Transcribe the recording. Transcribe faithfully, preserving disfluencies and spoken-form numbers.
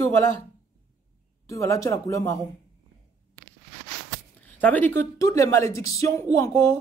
Voilà, tu, voilà, tu as la couleur marron. Ça veut dire que toutes les malédictions ou encore